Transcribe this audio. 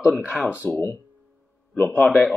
ต้นข้าวสูง หลวงพ่อได้